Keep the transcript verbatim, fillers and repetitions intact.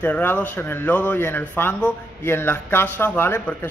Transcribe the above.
Enterrados en el lodo y en el fango y en las casas, ¿vale? Porque